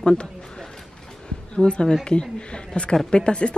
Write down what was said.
¿Cuánto? Vamos a ver qué. Las carpetas. Esta